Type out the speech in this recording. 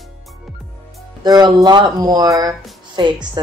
There are a lot more fakes.